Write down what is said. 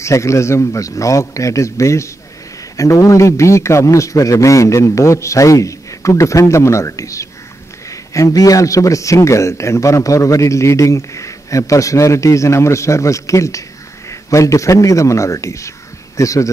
Secularism was knocked at its base, and only we communists were remained in both sides to defend the minorities. And we also were singled, and one of our very leading personalities in Amritsar was killed while defending the minorities. This was the